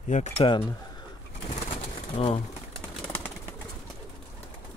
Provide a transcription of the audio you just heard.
Jak ten. O.